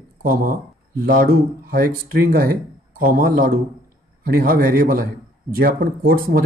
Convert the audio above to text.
Comma लाडू हा एक string आहे, कॉमा लाडू आणि हा व्हेरिएबल आहे. जे आपण कोट्समध्ये.